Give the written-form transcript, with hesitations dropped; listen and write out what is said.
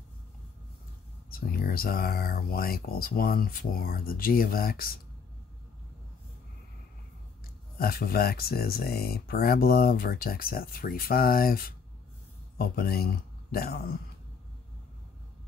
So here's our y equals 1 for the g of x. F of x is a parabola, vertex at 3, 5, opening down.